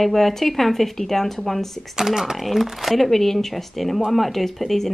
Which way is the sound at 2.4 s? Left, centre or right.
Centre.